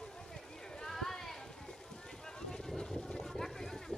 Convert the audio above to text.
Daar kan je ook naar.